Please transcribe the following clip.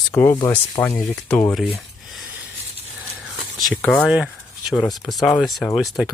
Область, пані Вікторії. Чекає. Вчора списалися, ось така.